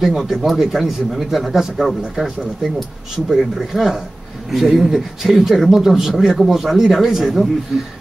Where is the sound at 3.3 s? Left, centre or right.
Centre.